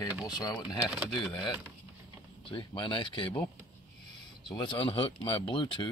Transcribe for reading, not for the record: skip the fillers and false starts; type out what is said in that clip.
Cable, so I wouldn't have to do that. See, my nice cable. So let's unhook my Bluetooth.